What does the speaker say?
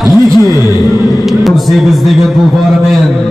2 8 деген тұлпарымен.